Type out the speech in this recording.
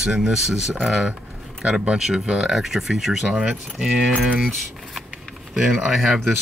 And this is got a bunch of extra features on it. And then I have this